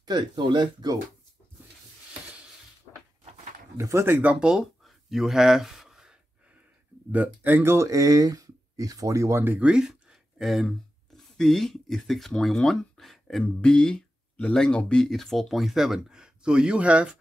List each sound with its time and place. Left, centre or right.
0.0 s speech: right
3.7 s speech: right
4.2 s speech: centre
7.1 s speech: right
9.6 s speech: centre